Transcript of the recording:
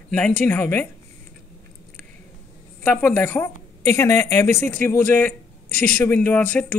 19 হবে। তারপর দেখো এখানে এবিসি ত্রিভুজের শীর্ষবিন্দু আছে 2।